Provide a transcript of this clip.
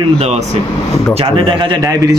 দেওয়া আছে। যাদের দেখা যায় ডায়াবেটিস।